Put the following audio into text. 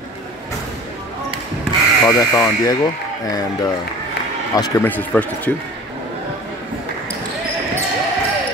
Call that foul on Diego, and Oscar misses first of two.